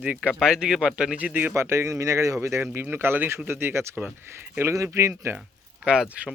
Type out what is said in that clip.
যে পায়ের দিকে পাটটা, নিচের দিকে পাটটা কিন্তু মিনাকারি হবে। দেখেন বিভিন্ন কালারিং সুতো দিয়ে কাজ করা, এগুলো কিন্তু প্রিন্ট না, কাজ।